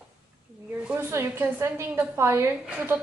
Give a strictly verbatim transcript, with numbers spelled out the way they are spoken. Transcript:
Also, you can sending the file to the